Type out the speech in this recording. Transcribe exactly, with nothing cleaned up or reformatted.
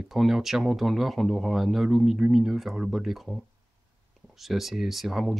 Quand on est entièrement dans le noir, on aura un halo lumineux vers le bas de l'écran. C'est vraiment